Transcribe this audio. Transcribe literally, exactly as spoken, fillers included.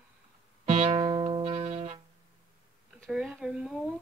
Forevermore.